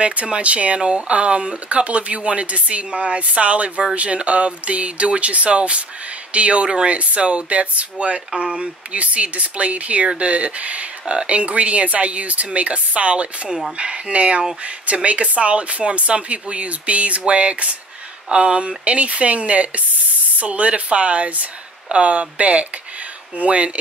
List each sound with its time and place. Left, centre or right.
0.0 s speech: right
0.7 s speech: right
8.9 s speech: right